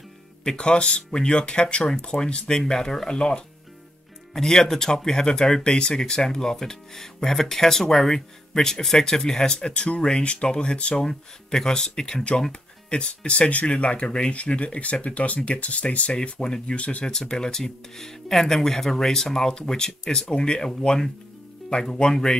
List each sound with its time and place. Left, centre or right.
0.4 s speech: left
2.4 s speech: left
9.7 s speech: left
11.1 s speech: left
12.9 s speech: left
14.3 s speech: left
17.1 s speech: centre
19.4 s speech: left
21.8 s speech: centre